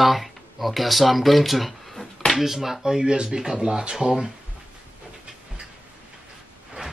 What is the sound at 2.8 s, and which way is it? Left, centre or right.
Speech, centre.